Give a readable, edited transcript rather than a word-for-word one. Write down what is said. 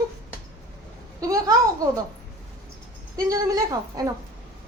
তুমিও খাও, ওকেও দাও, তিনজনে মিলে খাও। এই নাও।